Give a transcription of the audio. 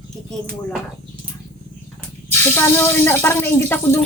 Kikimo lang. Eh, paano, parang nainggit ako doon.